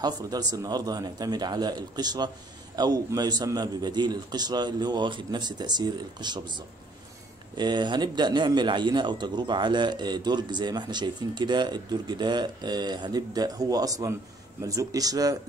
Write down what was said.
حفر. درس النهاردة هنعتمد على القشرة أو ما يسمى ببديل القشرة اللي هو واخد نفس تأثير القشرة بالظبط. هنبدأ نعمل عينة أو تجربة على درج زي ما إحنا شايفين كده. الدرج ده هنبدأ، هو أصلا ملزوق قشرة.